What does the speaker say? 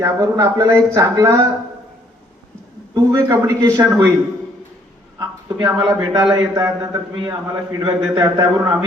त्यावरून आपल्याला एक चांगला two way communication होईल. तुम्ही आम्हाला भेटायला येतात, नंतर तुम्ही आम्हाला फीडबॅक देताय, त्यावरून आम्ही.